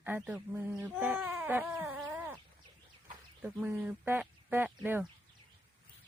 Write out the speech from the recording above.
อ่ะ ตบมือแปะแปะ ตบมือแปะแปะเร็ว